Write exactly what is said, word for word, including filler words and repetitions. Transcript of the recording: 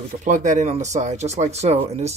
We can plug that in on the side just like so, and this